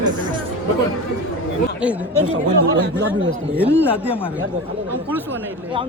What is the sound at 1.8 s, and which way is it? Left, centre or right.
Speech, centre.